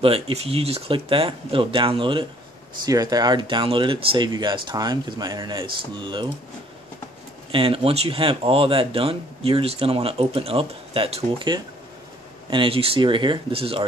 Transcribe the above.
But if you just click that, it'll download it. See right there, I already downloaded it to save you guys time because my internet is slow. And once you have all that done, you're just going to want to open up that toolkit. And as you see right here, this is our